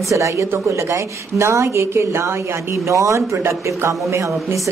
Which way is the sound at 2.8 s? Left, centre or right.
Right.